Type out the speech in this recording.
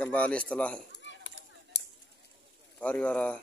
Kembali setelah pariwara.